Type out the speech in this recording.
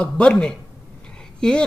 अकबर ने।